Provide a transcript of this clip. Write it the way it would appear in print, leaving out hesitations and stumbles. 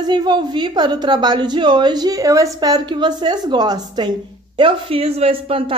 Desenvolvi para o trabalho de hoje, eu espero que vocês gostem. Eu fiz o espantalho.